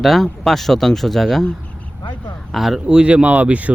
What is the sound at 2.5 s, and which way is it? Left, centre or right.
Speech, centre.